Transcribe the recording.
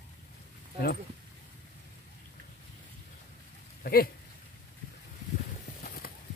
Ano? Laki.